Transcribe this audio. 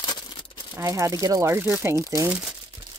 I had to get a larger painting.